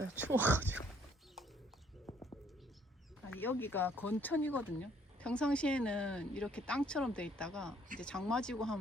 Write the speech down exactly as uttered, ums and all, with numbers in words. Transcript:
추워가지고. 아니, 여기가 건천이거든요. 평상시에는 이렇게 땅처럼 돼 있다가 이제 장마지고 하면.